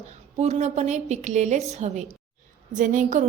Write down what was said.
पूर्णपणे पिकलेलेच हवे, जेणेकरून.